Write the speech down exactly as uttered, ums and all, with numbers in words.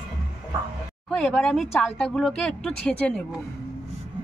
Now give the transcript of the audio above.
এবার আমি চালতাগুলোকে একটু ছেঁচে নেব।